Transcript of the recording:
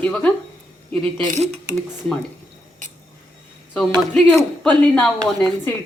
ಇವಾಗ ಈ ರೀತಿಯಾಗಿ ಮಿಕ್ಸ್ ಮಾಡಿ. ಸೊ ಮೊದಲಿಗೆ ಉಪ್ಪಲ್ಲಿ ನಾವು ನೆನೆಸಿ.